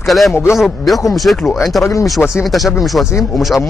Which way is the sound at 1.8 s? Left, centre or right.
Left.